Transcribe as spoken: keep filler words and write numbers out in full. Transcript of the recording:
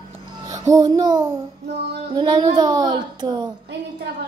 Oh no! No, Non l'hanno tolto. Ovviamente la